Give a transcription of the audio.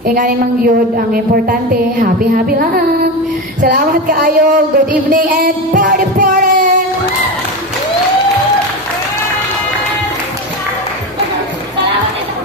Ingani man gyud ang importante, happy happy lang. Salamat kaayo. Good evening and party party.